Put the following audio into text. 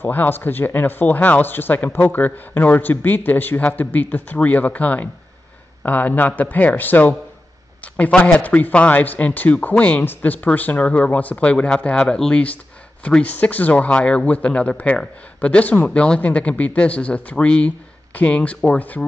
Full house, because in a full house, just like in poker, in order to beat this, you have to beat the three of a kind, not the pair. So if I had 3 fives and 2 queens, this person or whoever wants to play would have to have at least 3 sixes or higher with another pair. But this one, the only thing that can beat this is a 3 kings or